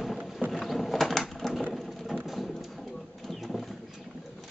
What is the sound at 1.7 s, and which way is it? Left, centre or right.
Ratchet, centre.